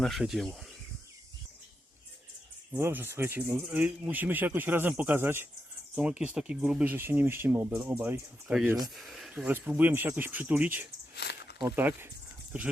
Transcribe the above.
Nasze dzieło. No dobrze, słuchajcie, no, musimy się jakoś razem pokazać. Tomek jest taki gruby, że się nie mieścimy obaj w kadrze. Tak jest. Ale spróbujemy się jakoś przytulić. O tak.